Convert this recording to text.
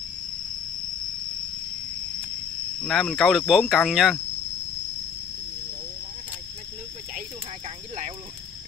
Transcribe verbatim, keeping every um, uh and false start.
Nay mình câu được bốn cần nha. Nước nó chảy xuống hai cần dính lẹo luôn.